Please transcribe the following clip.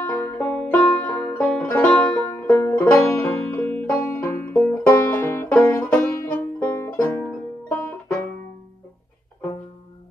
(no speech)